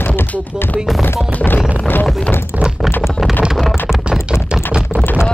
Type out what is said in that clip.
Bong, bong, bing, bong, bing, bong, bing.